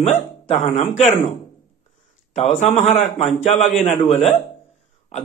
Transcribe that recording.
තහනම් කරනවා. තව සමහරක් වංචා වගේ නඩුවල.